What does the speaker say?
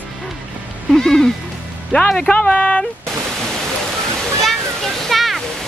Ja, wir kommen! Wir haben es geschafft!